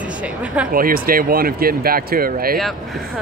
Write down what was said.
Shape. Well, here's day one of getting back to it, right? Yep.